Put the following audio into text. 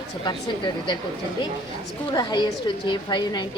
Percent result వచ్చింది. School highest వచ్చి 590.